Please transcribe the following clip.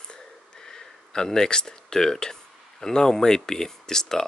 And next third. And now maybe the start.